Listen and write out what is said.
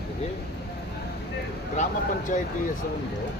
ಗ್ರಾಮ ಪಂಚಾಯಿತಿ ಹೆಸರೊಂದು.